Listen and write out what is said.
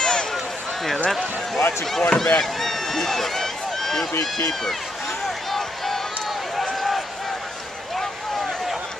Yeah, that. Watch the quarterback keeper. QB keeper.